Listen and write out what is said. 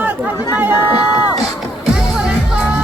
가지 마요.